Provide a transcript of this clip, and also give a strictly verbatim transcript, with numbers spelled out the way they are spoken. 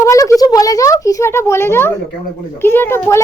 বলো, কিছু বলে যাও, কিছু একটা বলে যাও, কিছু একটা বলে।